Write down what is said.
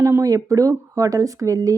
మనము ఎప్పుడు హోటల్స్కి వెళ్ళి.